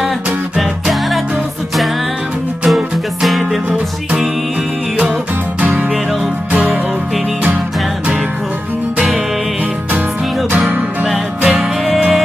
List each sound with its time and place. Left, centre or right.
0.6 s music: centre
2.7 s music: centre
6.5 s music: right
11.1 s music: centre